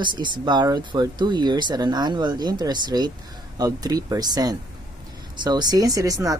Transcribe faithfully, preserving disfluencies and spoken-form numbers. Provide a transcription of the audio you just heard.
Is borrowed for two years at an annual interest rate of three percent. So since it is not